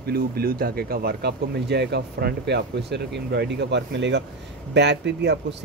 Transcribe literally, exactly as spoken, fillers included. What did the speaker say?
Blue blue धागे का work आपको मिल जाएगा। फ्रंट पे आपको इस तरह की एम्ब्रॉयडरी का वर्क मिलेगा, बैक पे भी आपको।